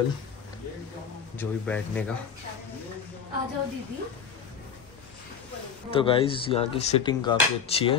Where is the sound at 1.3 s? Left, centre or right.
Centre.